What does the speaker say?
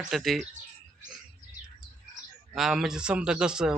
वाटतं ते. म्हणजे समजा कसं.